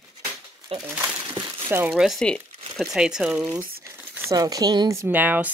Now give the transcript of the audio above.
Some russet potatoes, some King's Mild.